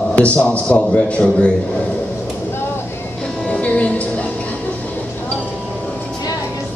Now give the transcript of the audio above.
This song's called Retrograde. If you're into that kind of thing. Yeah, I guess.